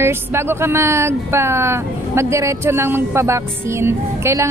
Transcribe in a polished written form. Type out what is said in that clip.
Bago ka magdiretso ng magpa-vaccine, kailangan